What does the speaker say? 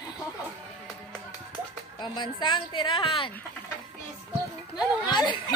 Pambansang tirahan.